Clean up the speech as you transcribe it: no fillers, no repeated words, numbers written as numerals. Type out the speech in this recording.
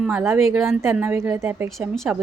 मला वेगळं आणि त्यांना वेगळं, त्यापेक्षा मी.